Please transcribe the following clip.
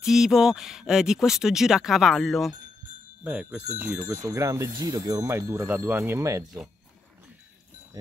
Di questo giro a cavallo? Beh, questo giro, questo grande giro che ormai dura da 2 anni e mezzo.